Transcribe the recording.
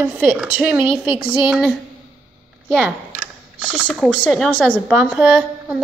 You can fit two minifigs in. Yeah, it's just a cool set. It also has a bumper on the